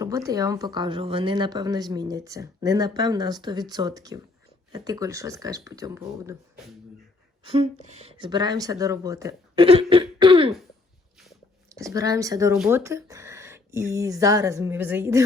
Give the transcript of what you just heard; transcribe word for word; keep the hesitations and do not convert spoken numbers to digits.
Роботи я вам покажу, вони, напевно, зміняться. Не напевно, а сто відсотків. А ти, Коль, що скажеш по цьому поводу? Хм. Збираємося до роботи. Збираємося до роботи. І зараз ми заїдемо.